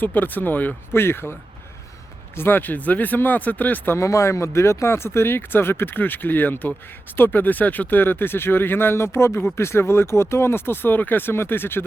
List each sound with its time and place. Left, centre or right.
0.0 s speech: left
3.9 s speech: left